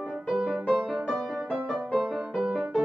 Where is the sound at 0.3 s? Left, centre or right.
Centre.